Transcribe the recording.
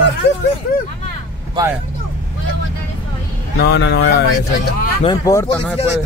Vaya. No, no, no, eso. No importa, no se puede.